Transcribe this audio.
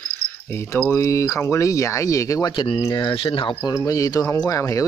Thì tôi không có lý giải gì cái quá trình sinh học, bởi vì tôi không có am hiểu.